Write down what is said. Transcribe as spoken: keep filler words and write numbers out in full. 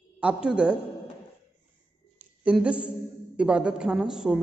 After that, in this Ibadat Khana, so